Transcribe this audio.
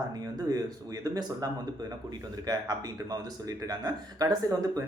நீ வந்து எதுவுமே சொல்லாம வந்து பார்த்தீங்கன்னா கூட்டிட்டு வந்திருக்க அப்படின்ற மாதிரி வந்து சொல்லிட்டு இருக்காங்க. கடைசியில் வந்து.